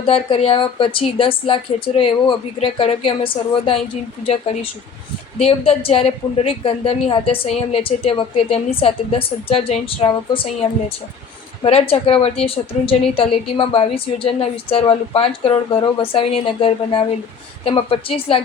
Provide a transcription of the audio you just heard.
કર્યા પછી 10 લાખ ખેચરોએ એવો અભિગ્રહ કર્યો કે અમે સર્વદા અહીં જિનપૂજા કરીશું. દેવદત્ત જ્યારે પુંડરીક ગણધરની હાથે સંયમ લે છે તે વખતે તેમની સાથે 10,000 જૈન શ્રાવકો સંયમ લે છે. ભરત ચક્રવર્તીએ શત્રુંજયની તળેટીમાં 22 યોજનના વિસ્તારવાળું 5 કરોડ ઘરો વસાવીને નગર બનાવેલું. તેમાં 25 લાખ.